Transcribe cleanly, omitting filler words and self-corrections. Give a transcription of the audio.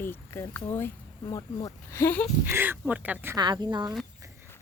เกินโอ้ยหมดหมด หมดกัดขาพี่น้อง